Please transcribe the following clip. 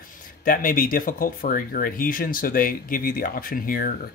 That may be difficult for your adhesion, so they give you the option here, or